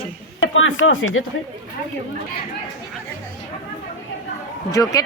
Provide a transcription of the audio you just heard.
500 છે જો તો. જો કે.